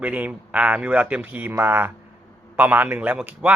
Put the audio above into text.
มีเวลาเตรียมทีมมา ประมาณหนึ่งแล้วผมคิดว่า